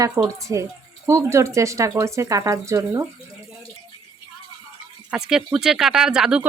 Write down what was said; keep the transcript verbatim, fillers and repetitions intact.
করছে, খুব জোর চেষ্টা করছে কাটার জন্য। আজকে কুচে কাটার জাদু।